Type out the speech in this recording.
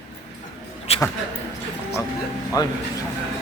참. 아니.